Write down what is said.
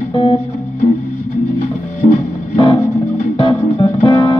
(no speech)